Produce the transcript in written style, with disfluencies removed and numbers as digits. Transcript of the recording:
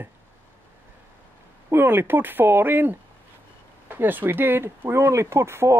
We only put 4 in. Yes, we did. We only put 4.